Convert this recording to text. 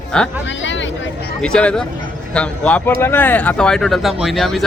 हा, विचारायचं? थांब, वापरला नाही आता वाईट वाटेल. थांब मोहिनी आम्ही.